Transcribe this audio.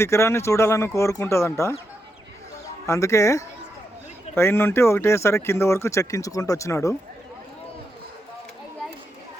శిఖరాన్ని చూడాలని కోరుకుంటుందంట. అందుకే పైన నుండి ఒకటేసారి కింద వరకు చెక్కించుకుంటూ వచ్చినాడు.